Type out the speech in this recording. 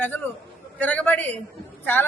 ప్రజలు తిరగబడి చాలా.